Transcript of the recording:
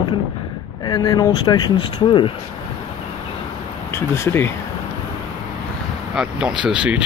And then all stations through to the city. Not to the city,